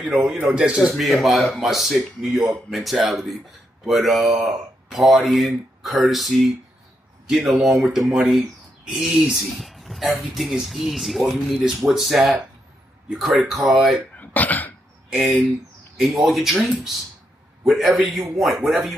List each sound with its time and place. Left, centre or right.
0.0 s speech: centre
0.9 s speech: centre
14.1 s throat clearing: left
15.0 s speech: centre